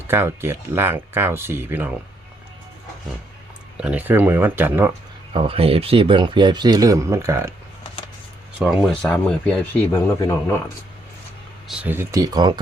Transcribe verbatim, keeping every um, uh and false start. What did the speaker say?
เก้าเจ็ดล่าง เก้าสี่ พี่น้อง อืม อันนี้คือมือวันจันทร์เนาะเอาให้ FC เบิ่ง พี เอฟ ซี เริ่มมันก็ สองมือสามมือ พี เอฟ ซี เบิ่งเนาะพี่น้องเนาะ สถิติของ